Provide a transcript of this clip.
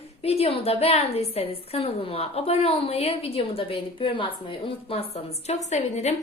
Videomu da beğendiyseniz kanalıma abone olmayı, videomu da beğenip yorum atmayı unutmazsanız çok sevinirim.